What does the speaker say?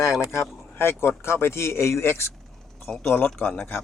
แรกนะครับ ให้กดเข้าไปที่ AUX ของตัวรถก่อนนะครับ